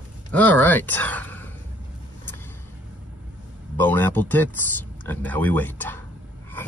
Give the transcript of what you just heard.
All right. Bone apple tits, and now we wait.